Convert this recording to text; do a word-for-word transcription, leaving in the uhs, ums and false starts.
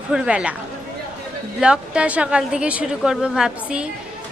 দুপুরবেলা ব্লগটা সকাল থেকে শুরু করব ভাবছি।